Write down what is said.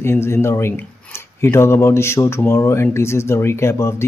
In the Ring. He talks about the show tomorrow and teases the recap of the